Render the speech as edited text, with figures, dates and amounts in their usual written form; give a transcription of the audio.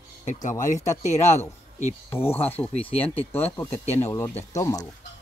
El caballo está tirado y puja suficiente y todo es porque tiene olor de estómago.